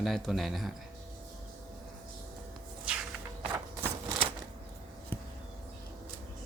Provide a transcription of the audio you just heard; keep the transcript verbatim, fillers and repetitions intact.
ได้ตัวไหนนะฮะ